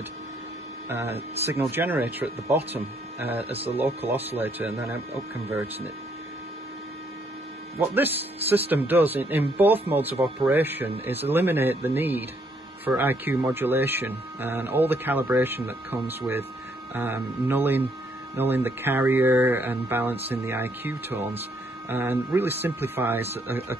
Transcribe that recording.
Signal generator at the bottom as the local oscillator, and then I'm upconverting it. What this system does in both modes of operation is eliminate the need for IQ modulation and all the calibration that comes with nulling the carrier and balancing the IQ tones, and really simplifies a